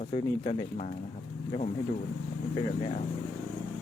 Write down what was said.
ซื้อในอินเทอร์เน็ตมานะครับ เดี๋ยวผมให้ดูมันเป็นแบบนี้ครับ